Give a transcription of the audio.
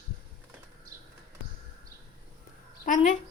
பாருங்கள்.